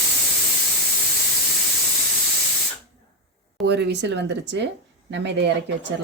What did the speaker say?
ஒரு விசில் வந்துருச்சு. நம்ம இதை இறக்கி வச்சிடலாம்.